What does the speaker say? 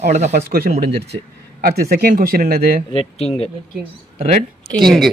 அவ்வளோதான், first question முடிஞ்சிருச்சு. அடுத்து செகண்ட் கொஸ்டின் என்னது? Red king. Red king.